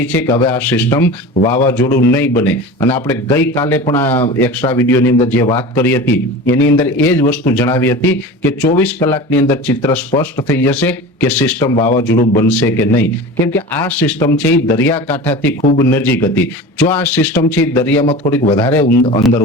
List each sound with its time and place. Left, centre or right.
0.0 s a man's voice: centre
6.4 s a man's voice: left
6.7 s a man's voice: centre
12.0 s a man's voice: left
12.4 s a man's voice: centre
18.0 s a man's voice: centre